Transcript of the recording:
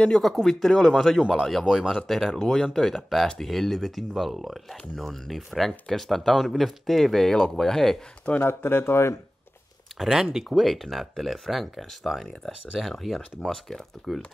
Joka kuvitteli olevansa Jumala ja voivansa tehdä luojan töitä, päästi helvetin valloille. Nonni, Frankenstein. Tämä on TV-elokuva ja hei, toi näyttelee toi Randy Quaid näyttelee Frankensteinia tässä. Sehän on hienosti maskeerattu kyllä.